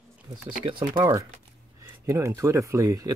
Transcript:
Let's just get some power. You know, intuitively,